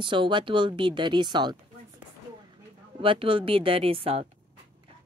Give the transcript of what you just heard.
So, what will be the result? What will be the result?